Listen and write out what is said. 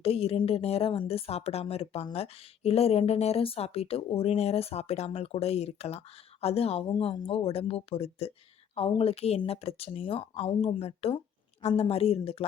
2 நேரம் வந்து சாப்பிடாம இருப்பாங்க. இல்லை 2 நேரம் சாப்பிட்டு ஒரு நேரம் சாப்பிடாமல் கூட இருக்கலாம். அது அவங்கவுங்க உடம்பு பொறுத்து. அவங்களுக்கு என்ன பிரச்சனையோ அவங்க மட்டும் அந்த மாதிரி இருந்துக்கலாம்.